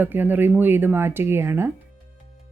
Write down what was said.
ഒക്കെ ഒന്ന് റിമൂവ് ചെയ്ത് മാറ്റുകയാണ്.